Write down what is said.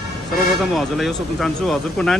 सर्वप्रथम म हजुरलाई यो सोध्न चाहन्छु, हजुरको नानी।